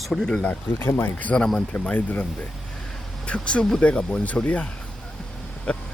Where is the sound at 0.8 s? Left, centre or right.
Left.